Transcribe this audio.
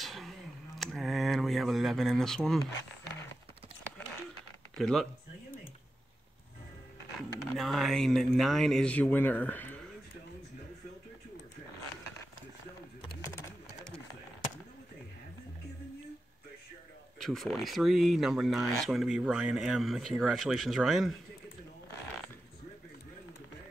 And we have 11 in this one. Good luck. 9. 9 is your winner. 243. Number 9 is going to be Ryan M. Congratulations, Ryan.